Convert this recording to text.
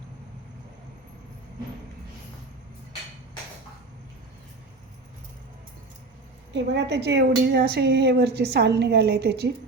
हे बघा, त्याची एवढी असे हे वरची साल निघाली आहे त्याची.